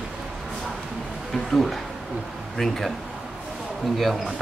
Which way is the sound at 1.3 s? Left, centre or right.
Centre.